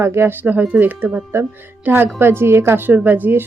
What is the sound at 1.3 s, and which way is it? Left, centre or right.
A woman's voice, right.